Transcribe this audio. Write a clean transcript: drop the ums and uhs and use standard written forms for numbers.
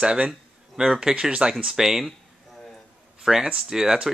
7. Remember pictures like in Spain? Oh, yeah. France? Dude, that's what.